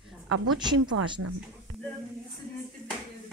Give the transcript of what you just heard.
Об очень важном.